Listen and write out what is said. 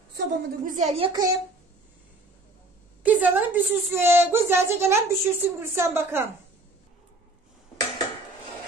Sobamı da güzel yakayım. Pizzalarım pişirsin, güzelce gelen pişirsin Gülsen bakalım.